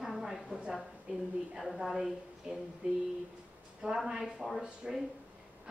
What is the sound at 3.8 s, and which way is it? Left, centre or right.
A woman's voice, centre.